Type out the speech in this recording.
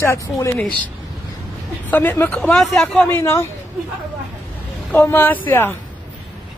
Chat foolishness. So me Marcia, come in now. Come, Marcia.